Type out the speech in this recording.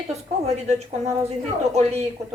То сковорідочку на розігріту олійку.